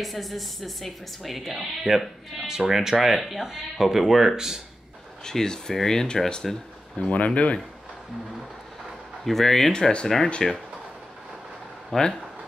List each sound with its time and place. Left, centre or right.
0.0 s speech: centre
2.4 s speech: centre
5.2 s speech: centre
7.1 s speech: left
9.2 s speech: centre
9.7 s speech: centre
10.0 s speech: centre
11.9 s speech: centre